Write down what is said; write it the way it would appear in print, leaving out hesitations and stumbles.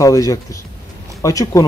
Sağlayacaktır. Açık konum.